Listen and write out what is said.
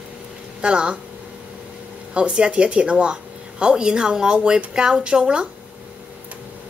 得啦，好，試下填一填啦喎。好，然後我會交租啦。